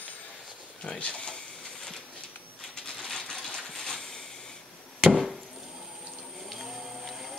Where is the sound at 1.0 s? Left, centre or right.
Left.